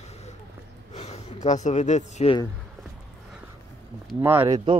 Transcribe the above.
Ca să vedeți ce mare dop.